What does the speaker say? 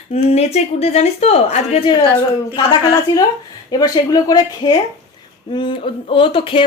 নেচে কুদে জানিস তো আজকে যে কাদা খেলা ছিল, এবার সেগুলো করে খেয়ে ও তো খেয়ে।